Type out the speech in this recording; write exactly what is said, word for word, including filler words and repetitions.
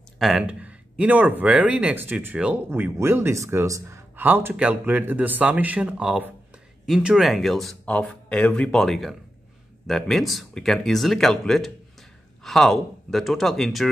And in our very next tutorial, we will discuss how to calculate the summation of interior angles of every polygon. That means we can easily calculate how the total interior